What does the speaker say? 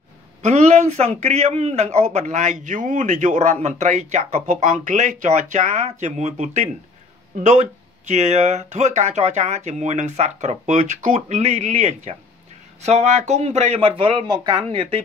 ភ្លើងសង្គ្រាមនឹងអូសបន្លាយយូរនាយករដ្ឋមន្ត្រីចក្រភពអង់គ្លេសចរចាជាមួយពូទីនដូចជាធ្វើការចរចាជាមួយនឹងសត្វក្រពើឆ្កួតលីលាអញ្ចឹង។ ស្វាគមន៍ប្រិយមិត្តវិលមកកាន់នាទី។